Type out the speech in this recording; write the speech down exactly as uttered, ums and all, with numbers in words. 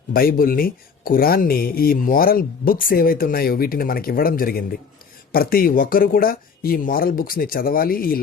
బైబుల్ని, ఖురాన్ని, ఈ moral books ఏవైతే ఉన్నాయో వీటిని మనకి ఇవ్వడం జరిగింది. ప్రతి ఒక్కరు కూడా ఈ మోరల్ బుక్స్ని చదవాలి. ఈ.